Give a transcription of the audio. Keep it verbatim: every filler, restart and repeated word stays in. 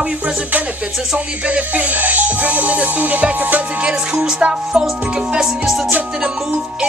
We friends with benefits, it's only benefiting. Adrenaline is through the back of friends again, it's cool. Stop falsely confessing, you're still tempted to move in.